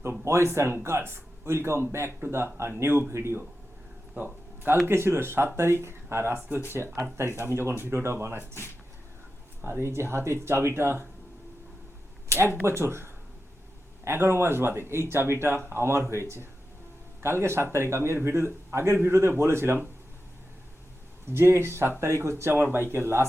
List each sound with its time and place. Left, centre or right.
0.3 s speech: right
4.9 s speech: right
9.6 s speech: right
12.6 s speech: right
21.3 s speech: right
22.0 s speech: right